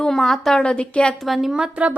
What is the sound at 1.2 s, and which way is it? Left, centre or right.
Speech, centre.